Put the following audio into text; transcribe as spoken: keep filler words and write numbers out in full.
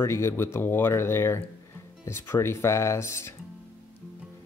Pretty good with the water there. It's pretty fast.